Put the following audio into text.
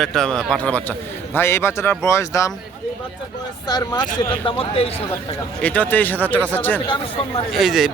একটা পাঠার বাচ্চা। ভাই, এই বাচ্চাটার বয়স, দাম? এই বাচ্চার বয়স 4 মাস, সেটার দাম 23,000 টাকা। এটাও 23,000 টাকা চাচ্ছেন? আমি সম্মান। এই যে।